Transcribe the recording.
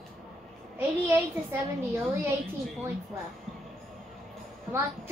88-70, only 18 points left. Come on.